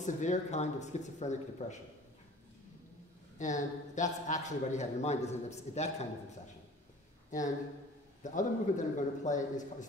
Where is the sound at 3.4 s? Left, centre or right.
Left.